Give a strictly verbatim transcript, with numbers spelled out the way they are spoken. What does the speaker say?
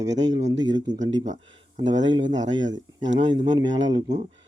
விதைகள் வந்து இருக்கும் கண்டிப்பாக. அந்த விதைகள் வந்து அரையாது. அதனால் இந்த மாதிரி மேலால் இருக்கும்.